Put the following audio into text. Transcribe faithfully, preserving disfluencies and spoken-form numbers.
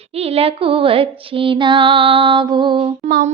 ఇలకు వచ్చినావు.